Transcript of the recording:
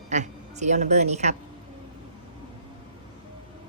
อ่ะ serial number นี้ครับ